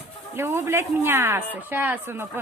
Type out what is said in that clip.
Люблять м'ясо. Зараз воно.